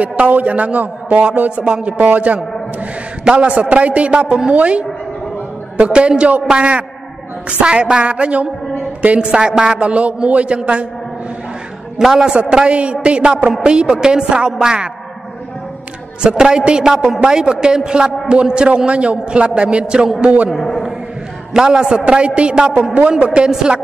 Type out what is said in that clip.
វាតូចអាហ្នឹងពណ៌ដូចស្បង់ចពអញ្ចឹង។ ដល់ស្ត្រីទី16 ប្រគេនយកបាតខ្សែបាតណាញោម គេនខ្សែបាតដល់លោកមួយអញ្ចឹងទៅ។ ដល់ស្ត្រីទី17 ប្រគេនស្រោមបាត។ ស្ត្រីទី18 ប្រគេនផ្លិត4ជ្រុងណាញោម ផ្លិតដែលមានជ្រុង4។ ដល់ស្ត្រីទី19 ប្រគេនស្លឹក